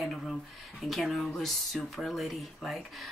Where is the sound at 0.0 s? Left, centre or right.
Centre.